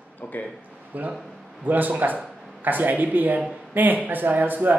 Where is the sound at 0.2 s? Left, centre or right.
Left.